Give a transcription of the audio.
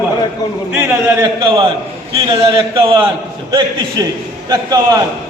3051, 3051, 3151.